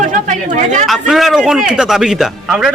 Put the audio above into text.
আপনারা ওখান কিতা দাবি কিতা? আমরা।